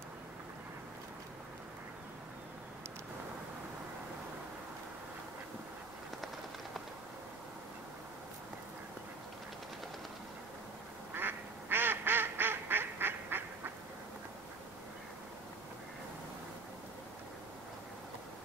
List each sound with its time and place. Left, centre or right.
11.1 s duck: right